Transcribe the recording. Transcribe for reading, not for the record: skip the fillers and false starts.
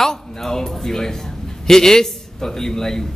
Now he was He is totally Melayu.